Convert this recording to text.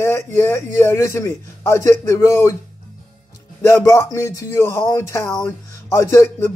Yeah, listen to me. I take the road that brought me to your hometown. I take the